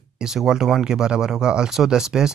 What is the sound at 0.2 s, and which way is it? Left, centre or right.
Speech, centre.